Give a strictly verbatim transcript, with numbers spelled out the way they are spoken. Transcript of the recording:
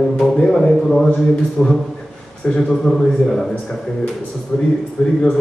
In pol dneva, ne, to danes že v bistvu se je že to znormaliziralo, ne, skratka, so stvari, stvari grejo zelo.